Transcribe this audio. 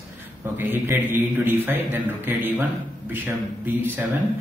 Okay, he played e into d5, then rook a d1, bishop b7.